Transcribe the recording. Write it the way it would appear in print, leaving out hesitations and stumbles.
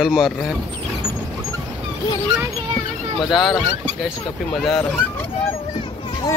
मार रहा है, मजा आ रहा है गाइस, काफी मजा आ रहा है।